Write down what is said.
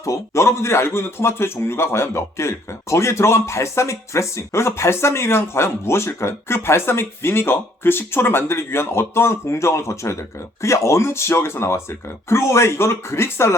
여러분들이 알고 있는 토마토의 종류가 과연 몇 개일까요? 거기에 들어간 발사믹 드레싱, 여기서 발사믹이란 과연 무엇일까요? 그 balsamic vinegar, 그 식초를 만들기 위한 어떠한 공정을 거쳐야 될까요? 그게 어느 지역에서 나왔을까요? 그리고 왜 이거를 Greek salad